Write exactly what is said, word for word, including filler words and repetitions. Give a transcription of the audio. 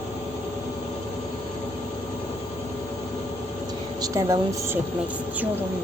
İşte ben bunu sökmek istiyorum.